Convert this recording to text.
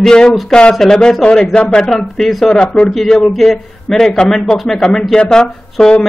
दिए उसका सिलेबस और exam pattern please और अपलोड कीजिए बोल के मेरे कमेंट बॉक्स में कमेंट किया था। सो।